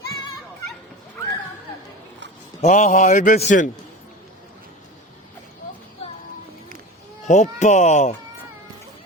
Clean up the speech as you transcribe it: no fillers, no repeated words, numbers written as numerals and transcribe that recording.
Aha ebesin. Hoppa.